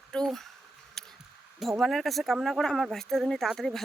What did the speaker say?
একটু ভগবানের কাছে কামনা করো আমার ভাস্তা যেন তাড়াতাড়ি।